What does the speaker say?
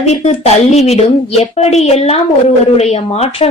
அளவிற்கு தள்ளிவிடும். எப்படியெல்லாம் ஒருவருடைய மாற்றம்.